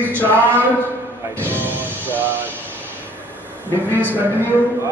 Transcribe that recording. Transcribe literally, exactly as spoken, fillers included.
Charge. Decrease, continue.